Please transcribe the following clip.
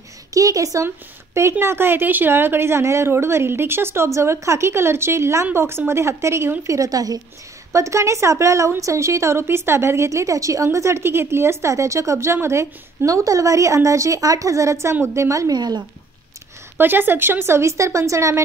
की एक इसम पेठनाका येथे शिराळाकडे जाणाऱ्या रोडवरील रिक्षा स्टॉपजवळ खाकी कलरचे लांब बॉक्समध्ये हत्यारे घेऊन फिरत आहे. पथकाने सापळा लावून संशयित आरोपीस ताब्यात घेतले. त्याची अंगझडती घेतली असता त्याच्या कब्जामध्ये 9 तलवारी, अंदाजे 8,000चा मुद्देमाल मिळाला. पचा सक्षम सविस्तर पंचनाम्या.